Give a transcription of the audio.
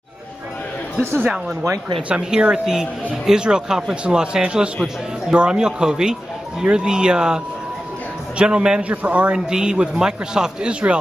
This is Alan Weinkrantz. I'm here at the Israel Conference in Los Angeles with Yoram Yaacovi. You're the General Manager for R&D with Microsoft Israel.